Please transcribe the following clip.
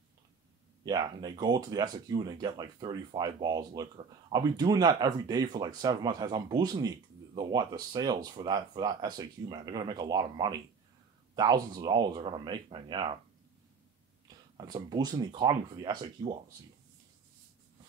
Yeah, and they go to the SAQ and they get like 35 balls of liquor. I'll be doing that every day for like 7 months as I'm boosting the sales for that SAQ, man. They're gonna make a lot of money. Thousands of dollars they're gonna make, man, yeah. And so I'm boosting the economy for the SAQ, obviously.